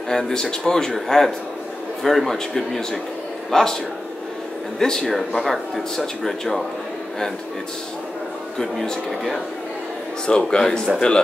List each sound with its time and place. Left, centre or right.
0.1 s a man's voice: centre
4.7 s speech: centre
8.5 s speech: centre
10.2 s a man's voice: centre